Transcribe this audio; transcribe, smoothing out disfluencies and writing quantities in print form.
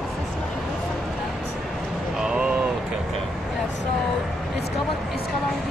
Oh, okay. Yeah, so it's gonna.